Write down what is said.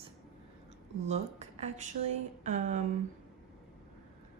Look, actually.